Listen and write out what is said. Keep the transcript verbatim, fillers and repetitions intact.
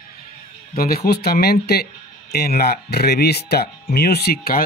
Donde justamente en la revista Musical.